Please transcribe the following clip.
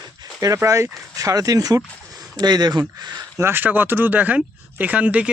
এটা প্রায় 3.5 ফুট। এই দেখুন গাছটা কতটুকু দেখেন, এখান থেকে।